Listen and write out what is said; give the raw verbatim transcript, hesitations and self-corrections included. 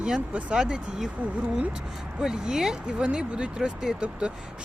Клієнт посадить їх у ґрунт, польє, і вони будуть рости. Тобто.